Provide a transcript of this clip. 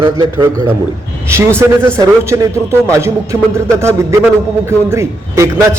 ठळक घडामोडी. शिवसेनेचे सर्वोच्च नेतृत्व माजी मुख्यमंत्री तथा विद्यमान उपमुख्यमंत्री एकनाथ.